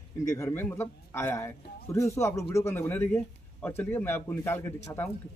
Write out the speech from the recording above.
इनके घर में मतलब आया है। तो ठीक दोस्तों, आप लोग वीडियो के अंदर बने रहिए और चलिए मैं आपको निकाल के दिखाता हूँ।